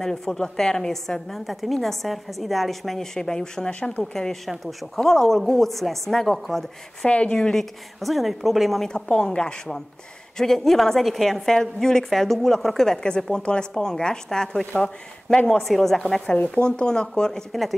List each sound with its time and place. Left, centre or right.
0.0 s a woman's voice: centre
4.0 s a woman's voice: centre
5.0 s a woman's voice: centre
7.1 s a woman's voice: left
7.3 s a woman's voice: centre
8.0 s a woman's voice: centre
8.8 s a woman's voice: centre